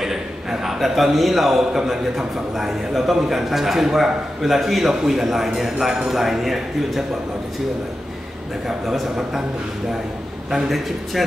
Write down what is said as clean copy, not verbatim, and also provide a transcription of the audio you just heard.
เลยนะครับ แต่ตอนนี้เรากำลังจะทำฝั่งไลน์เนี่ยเราต้องมีการตั้งชื่อว่าเวลาที่เราคุยกับไลน์เนี่ยไลน์โอไลน์เนี่ยที่เป็นแชทบอทเราจะชื่ออะไร นะครับเราก็สามารถตั้งตรงนี้ได้ตั้ง description.